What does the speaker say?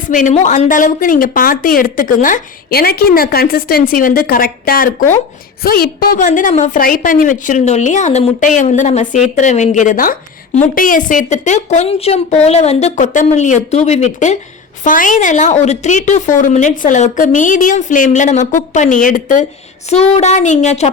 வேணுமோ அந்த அளவுக்கு நீங்கள் பார்த்து எடுத்துக்கோங்க. எனக்கு இந்த கன்சிஸ்டன்சி வந்து கரெக்டாக இருக்கும். ஸோ இப்போ வந்து நம்ம ஃப்ரை பண்ணி வச்சுருந்தோம் இல்லையா, அந்த முட்டையை வந்து நம்ம சேர்த்துற வேண்டியது தான். முட்டையை சேர்த்துட்டு கொஞ்சம் போல் வந்து கொத்தமல்லியை தூவி விட்டு ஃபைனலாக ஒரு 3 to 4 minutes அளவுக்கு மீடியம் ஃப்ளேமில் நம்ம குக் பண்ணி எடுத்து சூடாக நீங்கள்.